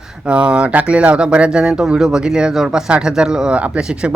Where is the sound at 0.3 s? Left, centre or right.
Centre.